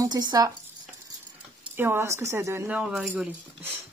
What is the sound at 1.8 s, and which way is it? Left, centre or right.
Speech, right.